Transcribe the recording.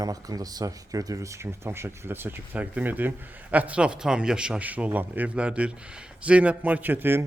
Haqqında sizə gördüyünüz kimi tam şəkildə çəkib təqdim edim. Ətraf tam yaşayışlı olan evlərdir. Zeynəb Marketin.